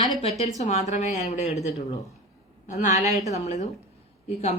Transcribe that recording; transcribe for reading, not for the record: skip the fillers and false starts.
4 petals മാത്രമേ ഞാനിവിടെ എടുത്തിട്ടുള്ളൂ. അത് നാലായിട്ട് നമ്മളിത് ഈ കമ്പ്.